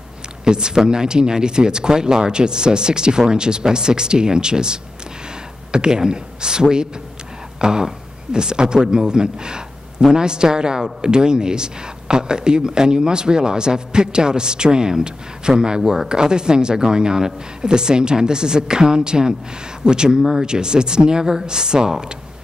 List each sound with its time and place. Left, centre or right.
0.5 s speech: centre